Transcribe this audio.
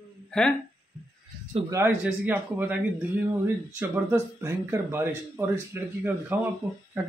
हैं? So guys, जैसे कि आपको पता है कि दिल्ली में हुई ज़बरदस्त भयंकर बारिश, और इस लड़की का दिखाऊं आपको क्या।